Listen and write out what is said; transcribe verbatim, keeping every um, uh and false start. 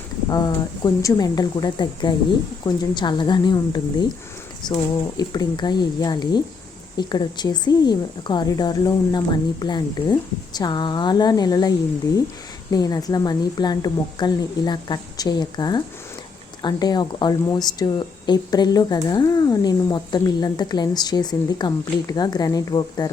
కొంచెం ఎండలు కూడా తగ్గాయి, కొంచెం చల్లగానే ఉంటుంది. సో ఇప్పుడు ఇంకా వెయ్యాలి. ఇక్కడ వచ్చేసి కారిడార్లో ఉన్న మనీ ప్లాంట్ చాలా నెలలయ్యింది నేను అసలు మనీ ప్లాంట్ మొక్కల్ని ఇలా కట్ చేయక. అంటే ఆల్మోస్ట్ ఏప్రిల్లో కదా నేను మొత్తం ఇల్లంతా క్లెన్స్ చేసింది కంప్లీట్గా గ్రానైట్ వర్క్ తర్వాత.